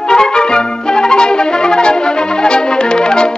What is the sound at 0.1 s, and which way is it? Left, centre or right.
Music, centre.